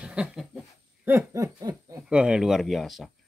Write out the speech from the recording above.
Wah, luar biasa.